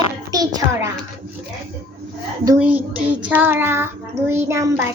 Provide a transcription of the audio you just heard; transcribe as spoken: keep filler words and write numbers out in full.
একটি ছড়া, দুইটি ছড়া, দুই নাম্বার।